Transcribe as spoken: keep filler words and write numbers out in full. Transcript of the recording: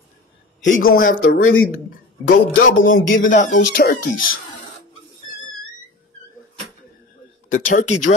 He gonna have to really go double on giving out those turkeys. The turkey drive.